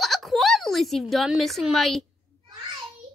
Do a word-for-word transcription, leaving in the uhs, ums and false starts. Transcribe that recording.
Aquatilus, you've done missing my.